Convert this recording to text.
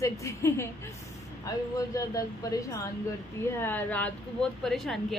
सकते हैं। अभी बहुत ज़्यादा परेशान करती है, रात को बहुत परेशान किया।